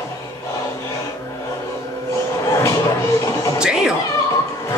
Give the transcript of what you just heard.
Damn!